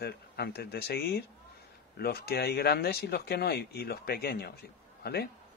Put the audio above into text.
Antes de seguir, los que hay grandes y los que no hay, y los pequeños, ¿vale?